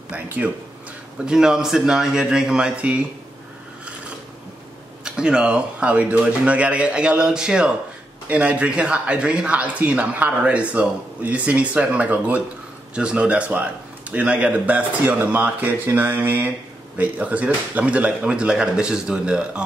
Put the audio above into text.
Thank you. But you know, I'm sitting down here drinking my tea. You know how we do it. You know, I got a little chill. And I drinking hot tea and I'm hot already, so you see me sweating like a goat, just know that's why. You know, I got the best tea on the market, you know what I mean? Wait, okay, see this? Let me do like how the bitches do in the